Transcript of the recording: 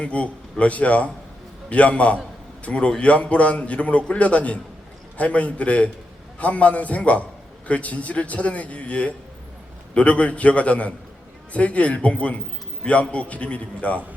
중국, 러시아, 미얀마 등으로 위안부란 이름으로 끌려다닌 할머니들의 한 많은 생과 그 진실을 찾아내기 위해 노력을 기억하자는 세계 일본군 위안부 기림일입니다.